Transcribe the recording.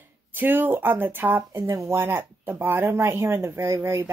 Two on the top and then one at the bottom right here in the very, very back.